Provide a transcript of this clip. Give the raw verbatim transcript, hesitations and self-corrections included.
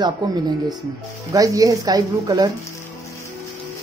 आपको मिलेंगे इसमें। गाइज ये है sky blue colour.